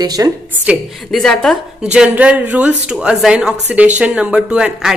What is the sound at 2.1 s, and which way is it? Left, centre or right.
Speech, right.